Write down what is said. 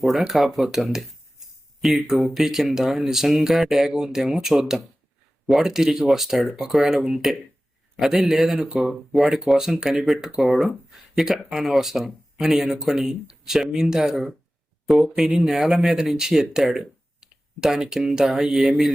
కూడా కాబోతుంది. ఈ టోపీ కింద నిజంగా డేగ ఉందేమో చూద్దాం. వాడు తిరిగి వస్తాడు ఒకవేళ ఉంటే. అదే లేదనుకో, వాడి కోసం కనిపెట్టుకోవడం ఇక అనవసరం అని అనుకొని జమీందారు టోపీని నేల మీద నుంచి ఎత్తాడు. దాని కింద ఏమీ.